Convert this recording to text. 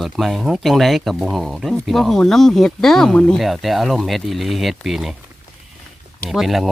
กิดใหม่เฮ้ยจังไดกับบ่ฮู้เด้อพี่น้อง บ่หูน้ำเห็ดเด้อมื้อนี้ แล้วแต่อารมณ์เฮ็ดอีหลีเฮ็ดปีนี้ นี่เป็นละโง